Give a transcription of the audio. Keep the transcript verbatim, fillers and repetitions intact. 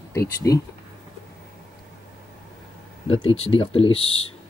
T H D. The T H D actually is